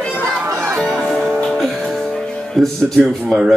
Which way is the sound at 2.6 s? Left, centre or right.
Centre.